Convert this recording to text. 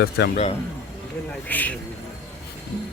আস্তে আমরা।